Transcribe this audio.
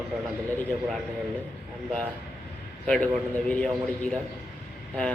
எண்ணத்தில் இருக்கக்கூடாதுன்னு அன்பாக கேட்டுக்கொண்டு இந்த வீடியோ முடிக்கிறேன்.